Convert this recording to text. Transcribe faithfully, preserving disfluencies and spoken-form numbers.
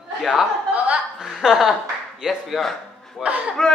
Yeah? Hola. Yes, we are. What?